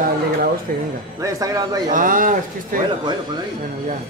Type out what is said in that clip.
Le grabo a usted, venga. No, ya está grabando ahí. Ah, es que usted. Cógelo, cógelo, cógelo ahí. Bueno, ya.